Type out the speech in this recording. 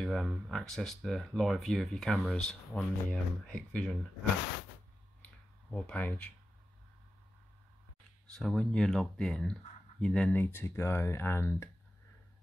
Access the live view of your cameras on the Hikvision app or page. So when you're logged in, you then need to go and